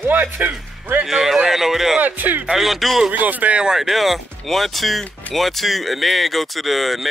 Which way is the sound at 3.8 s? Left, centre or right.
Centre.